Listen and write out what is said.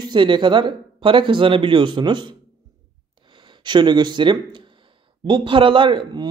TL'ye kadar para kazanabiliyorsunuz. Şöyle göstereyim. Bu paralar.